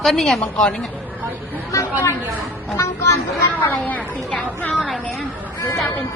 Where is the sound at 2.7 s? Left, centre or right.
Left.